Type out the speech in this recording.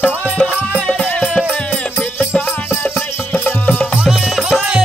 हाय हाय रे मैं बिलकाना चैया। हाय हाय।